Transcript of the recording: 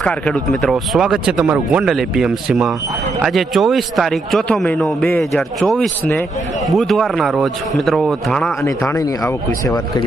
નમસ્કાર ખેડૂત મિત્રો, સ્વાગત છે તમારું ગોંડલ એપીએમસીમાં. આજે 24 તારીખ, ચોથો મહિનો 2024ને બુધવારના રોજ મિત્રો, ધાણા અને ધાણીની આવક વિશે વાત કરીએ.